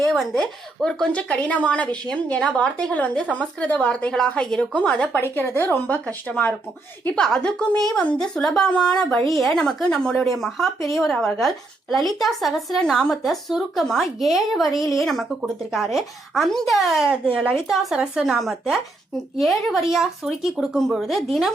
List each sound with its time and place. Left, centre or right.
0.0 s a woman's voice: centre
5.2 s speech: left
7.2 s a woman's voice: centre
17.2 s speech: centre
17.7 s a woman's voice: centre